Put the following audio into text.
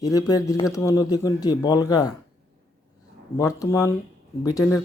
ইউরোপের দীর্ঘতম নদী কোনটি? ভলগা। বর্তমান ব্রিটেনের